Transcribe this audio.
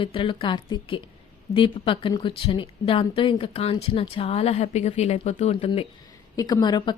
మిత్రులు కార్తీక్కి దీప పక్కన కూర్చొని. దాంతో ఇంకా కాంచన చాలా హ్యాపీగా ఫీల్ అయిపోతూ ఉంటుంది. ఇక మరోపక్క.